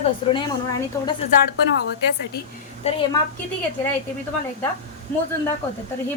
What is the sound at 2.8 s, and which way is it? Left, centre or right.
Speech, centre.